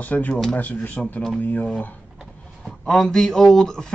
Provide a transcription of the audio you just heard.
Send you a message or something on the old